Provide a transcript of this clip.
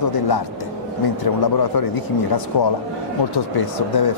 Dell'arte, mentre un laboratorio di chimica a scuola molto spesso deve